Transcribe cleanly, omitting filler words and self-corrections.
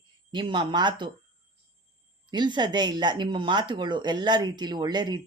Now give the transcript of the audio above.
ನಿಮ್ಮ ಮಾತು ನಿಲ್ಲಿಸೋದೇ ಇಲ್ಲ. ನಿಮ್ಮ ಮಾತುಗಳು ಎಲ್ಲ ರೀತಿಯಲ್ಲೂ ಒಳ್ಳೆ ರೀತಿ.